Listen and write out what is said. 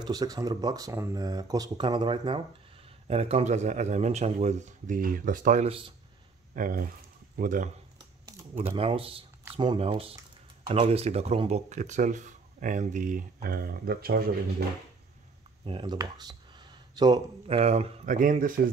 To 600 bucks on Costco Canada right now, and it comes, as I mentioned, with the stylus, with a mouse, small mouse, and obviously the Chromebook itself, and the charger in the box. So again, this is